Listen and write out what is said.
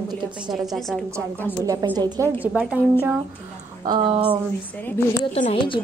କେତେ ସାରା ଜାଗା ଚାରିଧାମ ବୁଲିବା ପାଇଁ ଯାଇଥିଲେ। ଯିବା ଟାଇମ୍ର ଭିଡ଼ିଓ ତ ନାହିଁ।